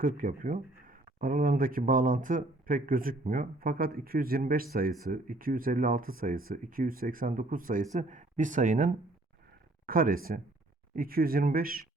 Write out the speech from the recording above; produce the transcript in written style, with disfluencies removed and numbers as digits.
40 yapıyor. Aralarındaki bağlantı pek gözükmüyor. Fakat 225 sayısı, 256 sayısı, 289 sayısı bir sayının karesi. 225.